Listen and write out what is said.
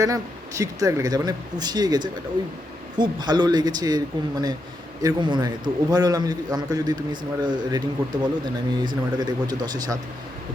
না ঠিকঠাক লেগেছে, মানে পুষিয়ে গেছে, বাট ওই খুব ভালো লেগেছে এরকম, মানে এরকম মনে হয়। তো ওভারঅল আমাকে যদি তুমি সিনেমাটা রেটিং করতে বলো, দেন আমি এই সিনেমাটাকে দেবো হচ্ছে 10-এ 7।